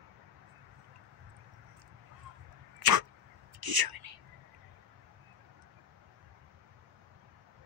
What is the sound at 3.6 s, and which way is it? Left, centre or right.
Whispering, right.